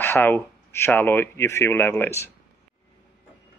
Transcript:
how shallow your fuel level is.